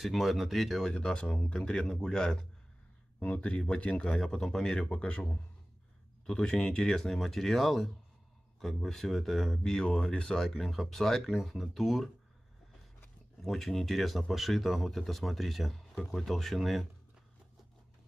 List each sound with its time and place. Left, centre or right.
0.0 s speech: centre
0.9 s speech: centre
3.3 s speech: left
4.8 s speech: left
6.2 s speech: centre
13.4 s speech: centre